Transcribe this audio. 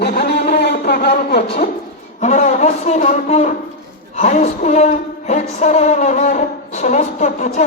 যেখানে আমরা এই প্রোগ্রাম করছি, আমরা অবশ্যই রামপুর হাই স্কুলের হেড স্যার এবং ওনার সমস্ত টিচার।